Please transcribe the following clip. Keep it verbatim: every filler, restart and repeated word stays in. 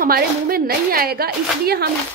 हमारे मुंह में नहीं आएगा, इसलिए हम।